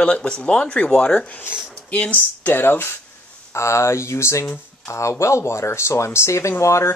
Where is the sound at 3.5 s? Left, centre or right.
Left.